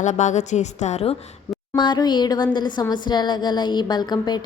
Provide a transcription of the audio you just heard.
బాగా చేస్తారు. సుమారు 700 సంవత్సరాల గల ఈ బల్కంపేట.